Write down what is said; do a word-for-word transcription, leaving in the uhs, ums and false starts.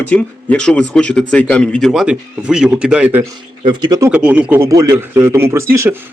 Потім, якщо ви схочете цей камінь відірвати, ви його кидаєте в кип'яток або, ну, в кого бойлер, е, тому простіше.